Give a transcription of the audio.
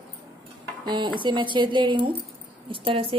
इसे मैं छेद ले रही हूँ इस तरह से।